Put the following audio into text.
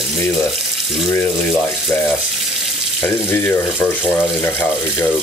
Meela really likes bass. I didn't video her first one. I didn't know how it would go,